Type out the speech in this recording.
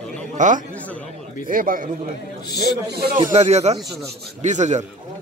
हाँ, ए रुक रुक। कितना दिया था? 20,000।